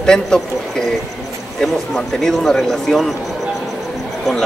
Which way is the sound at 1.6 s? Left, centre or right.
Centre.